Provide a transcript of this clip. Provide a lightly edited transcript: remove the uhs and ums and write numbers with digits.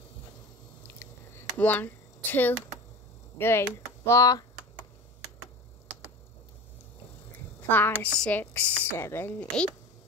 1, 2, 3, 4, 5, 6, 7, 8.